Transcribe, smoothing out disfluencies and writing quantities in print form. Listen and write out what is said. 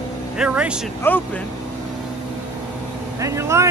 Aeration open, and your line.